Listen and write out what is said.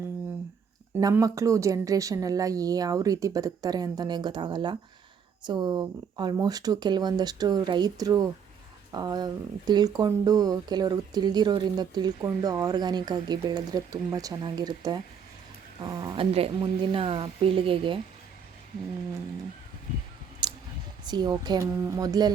ನಮ್ಮ ಮಕ್ಕಳು ಜನ್ರೇಷನೆಲ್ಲ ಯಾವ ರೀತಿ ಬದುಕ್ತಾರೆ ಅಂತಲೇ ಗೊತ್ತಾಗಲ್ಲ. ಸೊ ಆಲ್ಮೋಸ್ಟು ಕೆಲವೊಂದಷ್ಟು ರೈತರು ತಿಳ್ಕೊಂಡು, ಕೆಲವರು ತಿಳಿದಿರೋರಿಂದ ತಿಳ್ಕೊಂಡು ಆರ್ಗ್ಯಾನಿಕ್ಕಾಗಿ ಬೆಳೆದ್ರೆ ತುಂಬ ಚೆನ್ನಾಗಿರುತ್ತೆ, ಅಂದರೆ ಮುಂದಿನ ಪೀಳಿಗೆಗೆ. ಸಿ ಓಕೆ, ಮೊದಲೆಲ್ಲ.